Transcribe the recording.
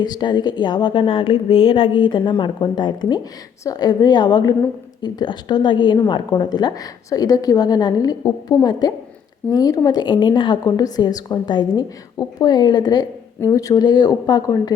ಇಷ್ಟ. ಅದಕ್ಕೆ ಯಾವಾಗನಾಗಲಿ ರೇರಾಗಿ ಇದನ್ನು ಮಾಡ್ಕೊತಾ ಇರ್ತೀನಿ. ಸೊ ಯಾವಾಗ್ಲೂ ಇದು ಅಷ್ಟೊಂದಾಗಿ ಏನು ಮಾಡ್ಕೊಳೋದಿಲ್ಲ. ಸೊ ಇದಕ್ಕೆ ಇವಾಗ ನಾನಿಲ್ಲಿ ಉಪ್ಪು ಮತ್ತು ನೀರು ಮತ್ತು ಎಣ್ಣೆನ ಹಾಕ್ಕೊಂಡು ಸೇರಿಸ್ಕೊತಾ ಇದ್ದೀನಿ. ಉಪ್ಪು ಹೇಳಿದ್ರೆ ನೀವು ಚೋಲೆಗೆ ಉಪ್ಪು ಹಾಕ್ಕೊಂಡ್ರಿ.